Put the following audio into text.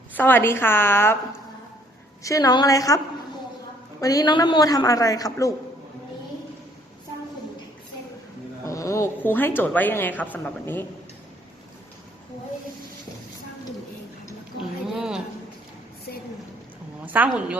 สวัสดีครับ ชื่อน้องอะไรครับ วันนี้น้องนโมทำอะไรครับลูก วันนี้สร้างหุ่นแท็กเส้นครับ โอ้ครูให้โจทย์ไว้ยังไงครับสำหรับวันนี้ ครูให้สร้างหุ่นเองครับ แล้วก็ให้เดินตามเส้น อ๋อสร้างหุ่นย